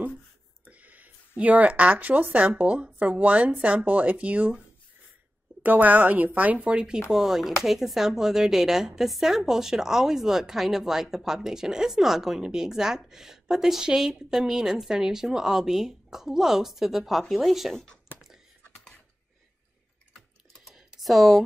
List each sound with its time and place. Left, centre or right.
0.7 s a woman's voice: right
5.6 s a woman's voice: right
7.1 s a woman's voice: centre
20.7 s typing: centre